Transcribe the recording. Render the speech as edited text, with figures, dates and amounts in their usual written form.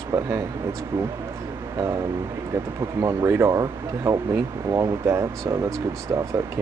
But hey, it's cool. Got the Pokemon Radar to help me along with that, so that's good stuff. That came